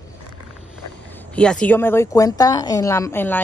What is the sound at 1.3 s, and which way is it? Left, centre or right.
Speech, centre.